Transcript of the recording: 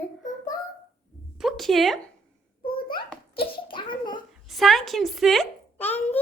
Baba. Bu kim? Bu da küçük anne. Sen kimsin? Ben.